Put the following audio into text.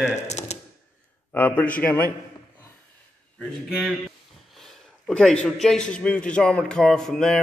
Yeah. British again, mate. British again. Okay, so Jace has moved his armoured car from there.